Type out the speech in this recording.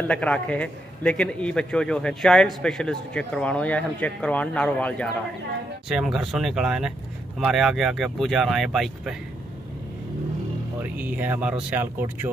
लग रखे है, लेकिन ई बच्चों जो है child specialist check करवाना या हम चेक करवान नारोवाल जा रहा है। से हम घर से निकल आए ना, हमारे आगे आगे अब्बू जा रहे हैं बाइक पे। और ई है हमारो सियालकोट चौक।